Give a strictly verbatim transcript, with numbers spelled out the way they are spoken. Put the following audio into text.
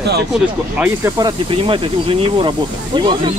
Секундочку, а если аппарат не принимает, это уже не его работа. Его.